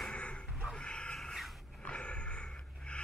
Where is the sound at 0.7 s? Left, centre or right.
Centre.